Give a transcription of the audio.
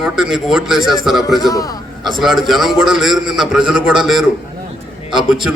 కాబట్టి నీకు ఓట్లు వేసేస్తారు ఆ ప్రజలు. అసలు ఆడు జనం కూడా లేరు, నిన్న ప్రజలు కూడా లేరు. ఆ బుచ్చి.